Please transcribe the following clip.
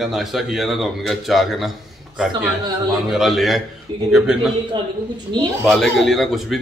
नाश्ता किया ना तो हमने कहा चाह के ना करके आए, सामान वगैरह ले आए, क्योंकि फिर ना खाने को कुछ नहीं है, बाले के लिए ना कुछ भी।